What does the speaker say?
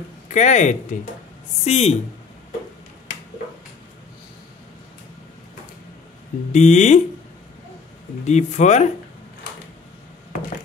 Cat, C. D, D for.